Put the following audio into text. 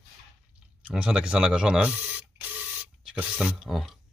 One są takie zanagażone. Ciekaw jestem, o.